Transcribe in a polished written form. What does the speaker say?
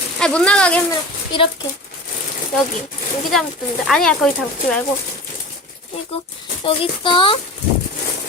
아니, 못 나가게 하면 이렇게. 여기 잡던데. 아니야, 거기 잡지 말고. 이거, 여기 있어.